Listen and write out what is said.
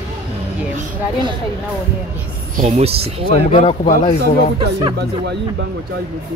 Yemu. Ng'ali eno side, nawe oli eno. Omussi. So mugenda kuba live oba Obutayimba ze wayimba ng'okyali mu.